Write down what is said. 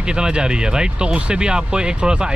कितना जा रही है, राइट। तो उससे भी आपको एक थोड़ा सा।